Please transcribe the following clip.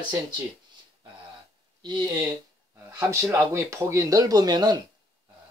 8cm. 이 함실아궁이 폭이 넓으면은.